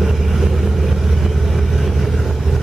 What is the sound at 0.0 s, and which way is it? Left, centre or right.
Vehicle, centre.